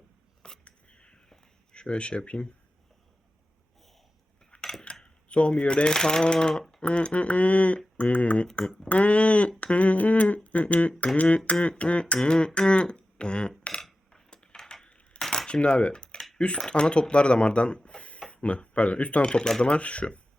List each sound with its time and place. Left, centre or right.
0.6 s a sound: left
1.7 s speech: left
4.5 s cutlery: left
5.0 s speech: left
11.8 s beatboxing: left
12.5 s speech: left
14.1 s a sound: left
14.6 s coin: centre
15.3 s coin: left
16.6 s speech: centre
19.6 s speech: left